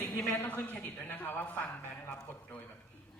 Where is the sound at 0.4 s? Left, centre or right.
Left.